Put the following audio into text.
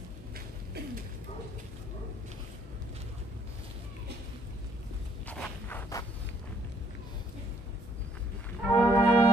(no speech)